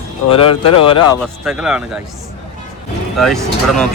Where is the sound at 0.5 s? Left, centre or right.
Left.